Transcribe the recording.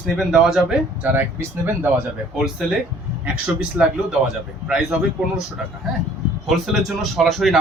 নেবেন দেওয়া যাবে, যারা এক পিস নেবেন দেওয়া যাবে। হোলসেলে 100 পিস লাগলেও দেওয়া যাবে। প্রাইস হবে 1500 টাকা। হ্যাঁ, হোলসেলের জন্য সরাসরি।